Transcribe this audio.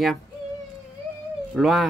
Em. Loa.